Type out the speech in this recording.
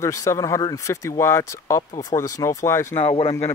There's 750 watts up before the snow flies. Now what I'm going to